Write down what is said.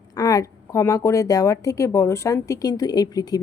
আর ক্ষমা করে দেওয়ার থেকে বড় শান্তি কিন্তু এই পৃথিবী।